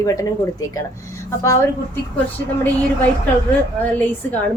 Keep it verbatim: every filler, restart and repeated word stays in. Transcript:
ബട്ടണും കൊടുത്തേക്കാണ്. അപ്പോൾ ആ ഒരു കുർത്തിക്ക് കുറച്ച് നമ്മുടെ ഈ ഒരു white colour lace കാണും.